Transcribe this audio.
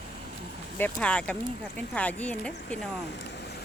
แบบผ้าก็มีค่ะ เป็นผ้ายีนเด้อพี่น้อง